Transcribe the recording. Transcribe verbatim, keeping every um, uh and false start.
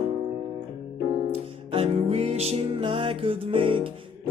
I'm wishing I could make.